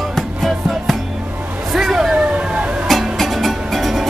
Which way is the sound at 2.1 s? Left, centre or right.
Right.